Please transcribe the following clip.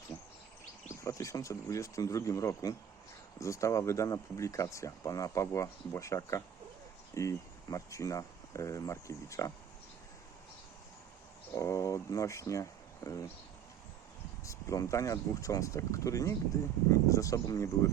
W 2022 roku została wydana publikacja pana Pawła Błasiaka i Marcina Markiewicza odnośnie splątania dwóch cząstek, które nigdy ze sobą nie były.